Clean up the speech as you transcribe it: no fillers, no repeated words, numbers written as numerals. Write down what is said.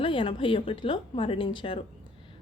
1881లో మరణించారు.